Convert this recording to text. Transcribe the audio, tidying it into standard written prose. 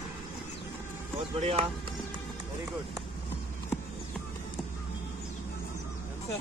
बहुत बढ़िया, very good.